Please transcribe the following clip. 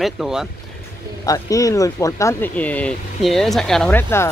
¿Va? Aquí lo importante que esa carreta.